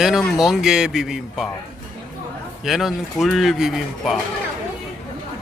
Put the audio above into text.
얘는 멍게 비빔밥, 얘는 굴 비빔밥.